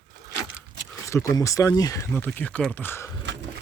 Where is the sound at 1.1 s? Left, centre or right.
Left.